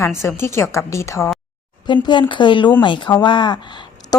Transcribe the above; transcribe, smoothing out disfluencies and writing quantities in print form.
หารเสริมที่เกี่ยวกับดีท็อกเพื่อนๆเคยรู้ไหมคะว่า